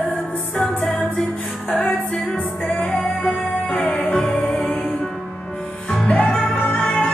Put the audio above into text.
But sometimes it hurts instead. Never mind.